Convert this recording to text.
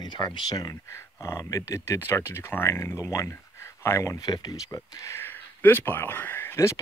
Anytime soon. It did start to decline into the high 150s, but this pile